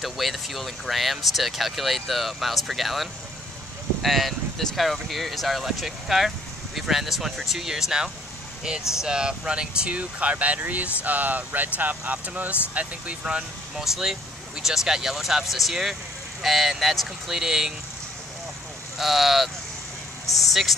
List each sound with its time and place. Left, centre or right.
0.0 s speech: centre
13.8 s speech: centre
18.9 s speech: centre